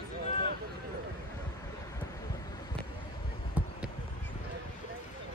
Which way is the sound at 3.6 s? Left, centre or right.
Centre.